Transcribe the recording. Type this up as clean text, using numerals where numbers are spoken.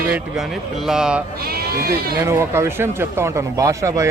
Wait కానీ పిల్ల ఇది నేను ఒక విషయం చెప్తా ఉంటాను, బాషాబాయ్.